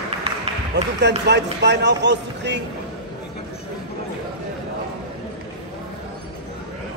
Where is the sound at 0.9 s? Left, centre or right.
Right.